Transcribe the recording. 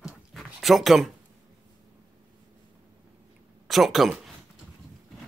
Trump coming. Trump coming.